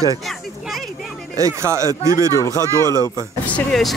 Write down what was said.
Kijk. Ik ga het niet meer doen. We gaan doorlopen. Even serieus.